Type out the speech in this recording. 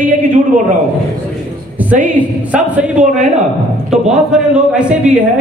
है कि झूठ बोल रहा हूँ? सही, सब सही बोल रहे हैं ना। तो बहुत सारे लोग ऐसे भी हैं।